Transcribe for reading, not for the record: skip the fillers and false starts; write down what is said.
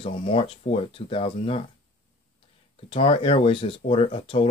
On March 4, 2009. Qatar Airways has ordered a total